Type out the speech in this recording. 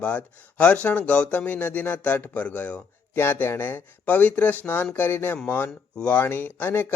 બાદ હર્ષણ ગૌતમી નદીના તટ પર ગયો. ત્યાં તેણે પવિત્ર સ્નાન કરીને મન, વાણી અને